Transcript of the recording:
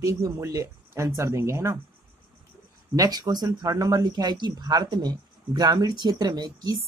हुए मूल्य आंसर देंगे, है ना। Next question third number लिखा है कि भारत में ग्रामीण क्षेत्र में किस